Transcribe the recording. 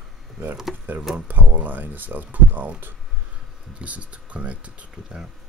Where one power line is put out, and this is connected to there.